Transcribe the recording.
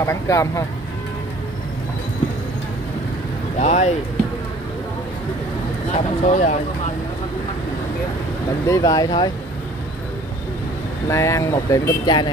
Bán cơm ha. Rồi, xong xuôi rồi, mình đi về thôi. Nay ăn một tiệm cơm chay này.